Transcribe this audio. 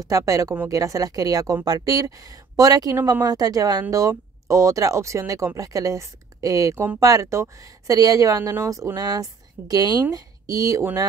Pero como quiera se las quería compartir. Por aquí nos vamos a estar llevando otra opción de compras que les comparto. Sería llevándonos unas Gain y una.